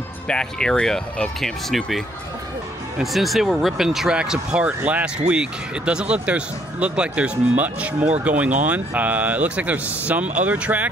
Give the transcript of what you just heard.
Back area of Camp Snoopy. And since they were ripping tracks apart last week, it doesn't look like there's much more going on. It looks like there's some other track.